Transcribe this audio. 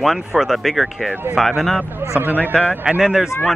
One for the bigger kids, 5 and up, something like that. And then there's one